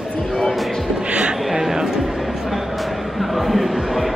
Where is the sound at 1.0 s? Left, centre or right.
Right.